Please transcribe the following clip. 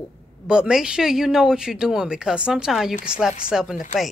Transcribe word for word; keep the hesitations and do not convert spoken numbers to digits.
But make sure you know what you're doing, because sometimes you can slap yourself in the face.